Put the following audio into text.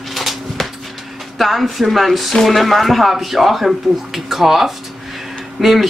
Dann für meinen Sohnemann habe ich auch ein Buch gekauft, nämlich